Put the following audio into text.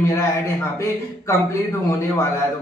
मेरा ऐड यहाँ पे कंप्लीट होने वाला है। तो।